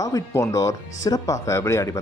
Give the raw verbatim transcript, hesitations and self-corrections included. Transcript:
டிராவிட் போன்றோர் சிறப்பாக விளையாடி.